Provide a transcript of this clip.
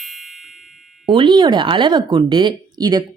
ஒளியோட அளவை கொண்டு இதை